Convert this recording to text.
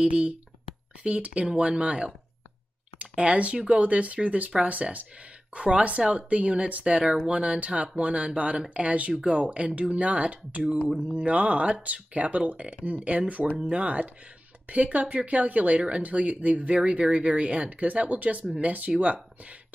80 feet in 1 mile. As you go through this process, cross out the units that are one on top, one on bottom as you go, and do not, capital N for not, pick up your calculator until the very, very, very end, because that will just mess you up.